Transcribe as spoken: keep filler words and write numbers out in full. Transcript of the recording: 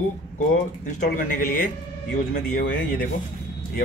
को इंस्टॉल करने के लिए यूज में दिए हुए हैं। ये देखो, ये।